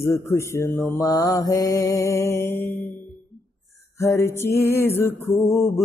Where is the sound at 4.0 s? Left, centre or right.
Centre.